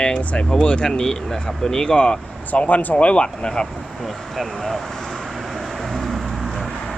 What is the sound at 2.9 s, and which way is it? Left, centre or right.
Speech, left.